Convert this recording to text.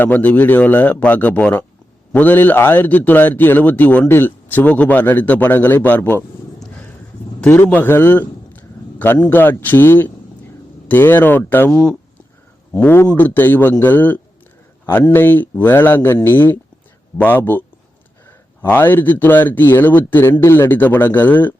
நம்ம இந்த வீடியோவில் பார்க்க போகிறோம். முதலில் 1971இல் சிவகுமார் நடித்த படங்களை பார்ப்போம். திருமகள், கண்காட்சி, தேரோட்டம், மூன்று தெய்வங்கள், அன்னை வேளாங்கண்ணி, பாபு. 1972இல் நடித்த படங்கள்.